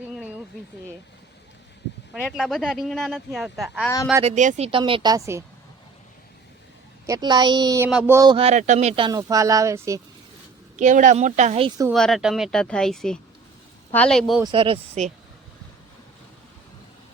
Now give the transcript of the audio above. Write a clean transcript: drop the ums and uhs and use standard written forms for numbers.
રીંગણી ઊભી છે, પણ એટલા બધા રીંગણા નથી આવતા. આ અમારે દેશી ટમેટા છે. કેટલા એમાં બહુ સારા ટમેટાનો ફાલ આવે છે. કેવડા મોટા હૈસુવાળા ટમેટા થાય છે. ફાલે બહુ સરસ છે.